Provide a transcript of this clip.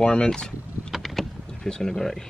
Performance. It's gonna go right